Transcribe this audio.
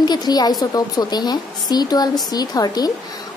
के 3 आइसोटोप्स होते हैं, C12, C13।